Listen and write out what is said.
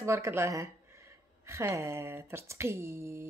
تبارك الله، خاطر ثقيل.